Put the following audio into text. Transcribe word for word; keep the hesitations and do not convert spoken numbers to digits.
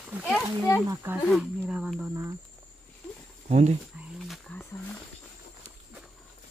Hay una casa, mira, abandonada. ¿Dónde? Hay una casa, ¿eh?